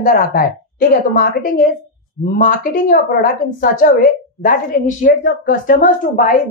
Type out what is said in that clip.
अंदर आता है, ठीक है। तो marketing is marketing your product in such a way that it initiates your customers to buy।